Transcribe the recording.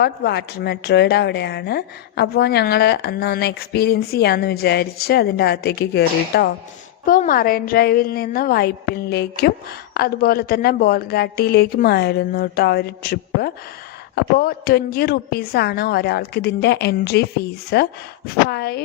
Water മെട്രോയുടെ അവിടെയാണ്. അപ്പോൾ ഞങ്ങൾ അന്ന് ഒന്ന് എക്സ്പീരിയൻസ് ചെയ്യാമെന്ന് വിചാരിച്ച് അതിന്റെ അകത്തേക്ക് കയറി കേട്ടോ. അപ്പോൾ മറൈൻ ഡ്രൈവിൽ നിന്ന് വൈപ്പിനിലേക്കും അതുപോലെ തന്നെ ബോൾഗാട്ടിയിലേക്കുമായിരുന്നു കേട്ടോ ആ ഒരു ട്രിപ്പ്. അപ്പോൾ 20 റുപ്പീസാണ് ഒരാൾക്ക് ഇതിന്റെ എൻട്രി ഫീസ്. 5